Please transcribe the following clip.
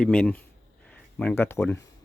ซีเมนต์ มันก็ทน